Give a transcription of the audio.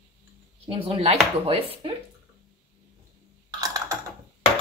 Ich nehme so einen leicht gehäuften.